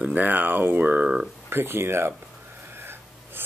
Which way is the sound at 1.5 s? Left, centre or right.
Right.